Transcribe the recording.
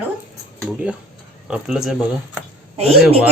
बघूया, आपलंच आहे बघा. अरे वा.